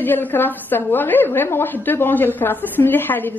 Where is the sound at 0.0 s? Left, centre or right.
Left.